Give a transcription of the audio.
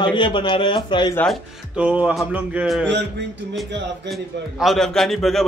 हम ये बना रहे हैं फ्राइज आज, तो हम लोग We are going to make a Afghani burger. और अफगानी बर्गर।